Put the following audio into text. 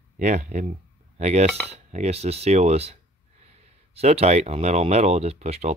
Yeah, and I guess this seal was so tight on metal on metal, it just pushed all